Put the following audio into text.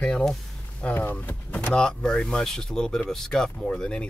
Panel. Not very much, just a little bit of a scuff more than anything.